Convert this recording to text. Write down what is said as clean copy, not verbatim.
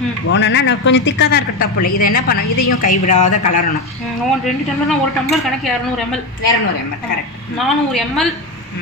வேணும்னா நான் கொஞ்சம் திக்காக தான் இருக்க தப்பு இல்லை. இதை என்ன பண்ணணும், இதையும் கைவிடாத கலரணும். 2 டம்ளர்னா ஒரு டம்ளர் கணக்கு 200 ml. 200 ml correct. 400 ml.